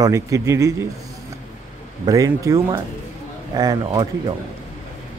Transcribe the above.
Chronic kidney disease, brain tumor and autism.